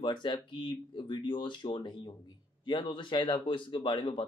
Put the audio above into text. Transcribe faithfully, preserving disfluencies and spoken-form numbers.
WhatsApp की videos show नहीं होंगी। जी हाँ दोस्तों, शायद आपको इसके बारे में।